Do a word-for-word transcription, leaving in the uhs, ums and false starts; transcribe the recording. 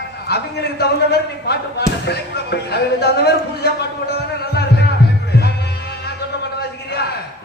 அவங்களுக்கு தகுந்த மாதிரி நீ பாட்டு பாட. அவங்களுக்கு தகுந்த மாதிரி புதுசா பாட்டு போட்டா தானே நல்லா இருக்கும். நான் சொல்ற பாட்டை வாசிக்கிறியா?